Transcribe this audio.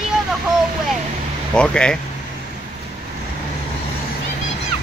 The whole way. Okay.